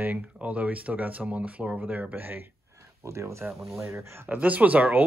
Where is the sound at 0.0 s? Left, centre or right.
Right.